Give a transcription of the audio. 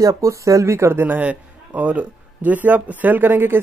आपको सेल भी कर देना है। और जैसे आप सेल करेंगे।